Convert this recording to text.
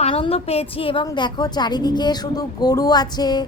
আনন্দ পেয়েছি। এবং দেখো চারিদিকে শুধু গরু আছে।